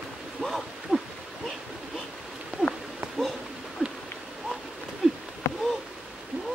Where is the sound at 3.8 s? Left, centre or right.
Centre.